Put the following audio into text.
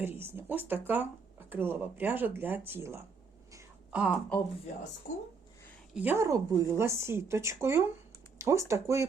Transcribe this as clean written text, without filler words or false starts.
Різні. Ось така акрилова пряжа для тіла. А обв'язку я робила сіточкою ось такої.